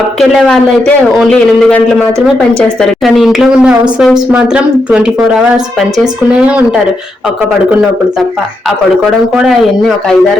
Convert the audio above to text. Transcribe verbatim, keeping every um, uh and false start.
జాబ్కి వెళ్ళే వాళ్ళైతే ఓన్లీ ఎనిమిది గంటలు మాత్రమే పనిచేస్తారు. కానీ ఇంట్లో ఉండే హౌస్ వైఫ్స్ మాత్రం twenty four hours పనిచేసుకునే ఉంటారు, ఒక్క పడుకున్నప్పుడు తప్ప. ఆ పడుకోవడం కూడా ఎన్ని ఒక ఐదారు.